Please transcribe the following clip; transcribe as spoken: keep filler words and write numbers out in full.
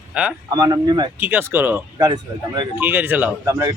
হ্যাঁ? আমার নাম নিমাই। কি কাজ করো? গাড়ি চালাই, আমরা। কি গাড়ি চালাও? আমরা।